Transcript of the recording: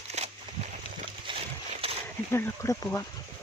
ഇതിന്റെ ഉള്ളിൽ കൂടെ പോവാം.